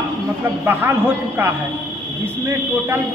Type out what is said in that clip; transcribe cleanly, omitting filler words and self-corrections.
मतलब बहाल हो चुका है, जिसमें टोटल।